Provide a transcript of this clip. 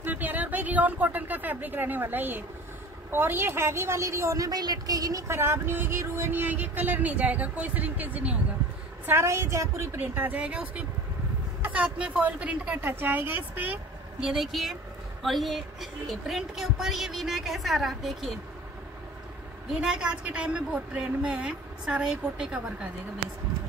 इतना प्यारा। और भाई रियोन कॉटन का फैब्रिक रहने वाला है ये, और ये हैवी वाली रियोन है भाई, लटकेगी नहीं, खराब नहीं होगी, रुए नहीं आएगी, कलर नहीं जाएगा, कोई श्रिंकेज नहीं होगा। सारा ये जयपुरी प्रिंट आ जाएगा, उसके साथ में फॉइल प्रिंट का टच आएगा इस पे, ये देखिए। और ये प्रिंट के ऊपर ये वीनेक है सारा, देखिए वीनेक आज के टाइम में बहुत ट्रेंड में है। सारा ये कोटे का वर्क आ जाएगा बेस के ऊपर।